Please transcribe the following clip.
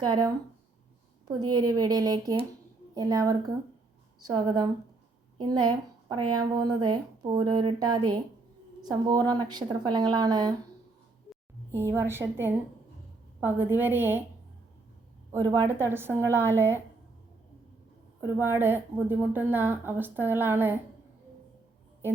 നമസ്കാരം. പുതിയൊരു വീഡിയോയിലേക്ക് എല്ലാവർക്കും സ്വാഗതം. ഇന്ന് പറയാൻ പോകുന്നത് പൂരുരുട്ടാതി സമ്പൂർണ്ണ നക്ഷത്രഫലങ്ങളാണ്. ഈ വർഷത്തിൽ പകുതി വരെ ഒരുപാട് തടസ്സങ്ങളാൽ ഒരുപാട് ബുദ്ധിമുട്ടുന്ന അവസ്ഥകളാണ്.